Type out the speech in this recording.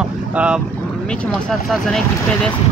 Mi ćemo sad za nekih 50